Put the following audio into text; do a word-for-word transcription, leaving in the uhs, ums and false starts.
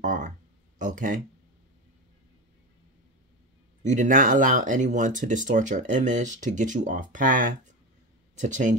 Are, okay? You did not allow anyone to distort your image, to get you off path, to change.